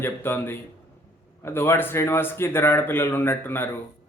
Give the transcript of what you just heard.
చెప్తోంది. దువ్వాడ శ్రీనివాస్కి ఇద్దరు ఆడపిల్లలు ఉన్నట్టున్నారు.